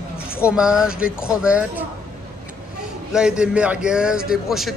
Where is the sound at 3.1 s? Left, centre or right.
Centre.